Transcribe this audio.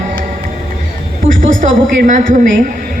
পুষ্পস্তবকের মাধ্যমে।